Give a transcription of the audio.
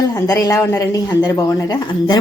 అందరు ఎలా ఉన్నారండి? అందరు బాగున్నారా? అందరు.